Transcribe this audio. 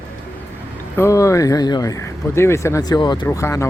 Ой-ой-ой, подивися на цього Труханова.